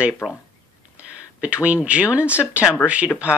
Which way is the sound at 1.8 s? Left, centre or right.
Right.